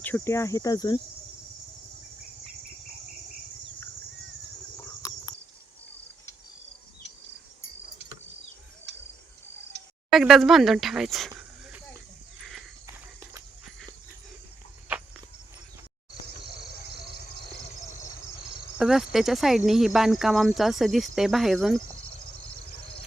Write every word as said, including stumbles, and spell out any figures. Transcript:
छोटी आहेत अजून. एकदाच बांधून ठेवायचं. रस्त्याच्या साईडने ही बांधकाम आमचं असं दिसतंय बाहेरून.